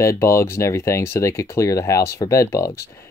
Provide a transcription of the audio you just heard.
Bed bugs and everything, so they could clear the house for bed bugs.